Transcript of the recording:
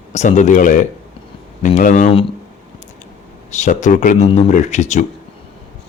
സന്തതികളെ, നിങ്ങളെ നാം ശത്രുക്കളിൽ നിന്നും രക്ഷിച്ചു.